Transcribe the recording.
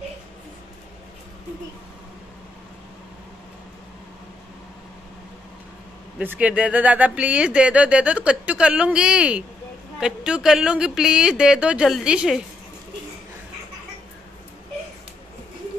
Biscuit दे दो दादा please, दे दो दे दो, तो कट्टू कर लूंगी, कट्टू कर लूंगी, प्लीज दे दो जल्दी से।